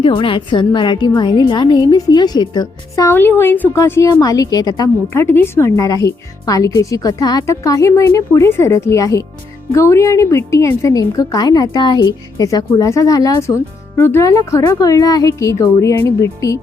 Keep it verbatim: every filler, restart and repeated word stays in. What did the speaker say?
ठेवण्यात सन मराठी वाहिनीला नेहमीच यश येतं. सावली होईन सुखाची या मालिकेत आता मोठा ट्विस्ट घडणार आहे. मालिकेची कथा आता काही महिने पुढे सरकली आहे. गौरी आणि बिट्टी यांचं नेमकं काय नातं आहे याचा खुलासा झाला असून रुद्राला खरं कळलं आहे की गौरी आणि बिट्टी.